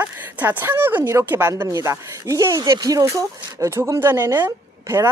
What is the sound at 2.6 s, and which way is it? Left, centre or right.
Speech, right.